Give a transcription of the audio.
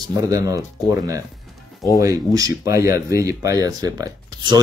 Смрдено, корне, овај уши паѓаат, веѓи паѓаат, све паѓа.